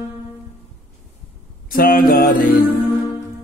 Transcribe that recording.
Sagarin.